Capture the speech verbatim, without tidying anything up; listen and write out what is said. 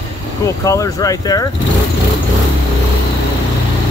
Cool colors right there.